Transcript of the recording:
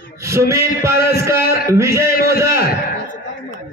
Sumit Paraskar, Vijay Mojar.